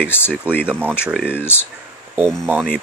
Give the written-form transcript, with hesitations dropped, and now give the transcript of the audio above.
Basically, the mantra is Om Mani.